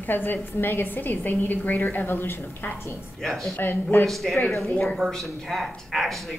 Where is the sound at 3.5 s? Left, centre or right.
Left.